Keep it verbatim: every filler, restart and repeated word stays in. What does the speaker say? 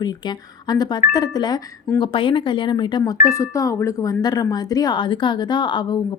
பண்ணியிருக்கேன். அந்த பத்திரத்தில் உங்கள் பையனை கல்யாணம் பண்ணிட்டா மொத்த சொத்தும் அவளுக்கு வந்துடுற மாதிரி, அதுக்காக தான் அவள் உங்கள்.